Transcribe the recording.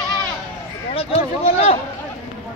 थोड़ा जोर से बोलो।